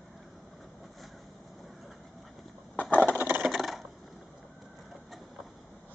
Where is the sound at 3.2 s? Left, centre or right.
Right.